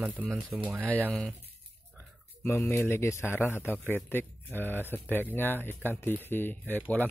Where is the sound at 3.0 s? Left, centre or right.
Left.